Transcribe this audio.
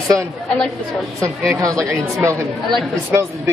Son. I like this one. Son, Anaconda's like, I can smell him. I like He smells the big.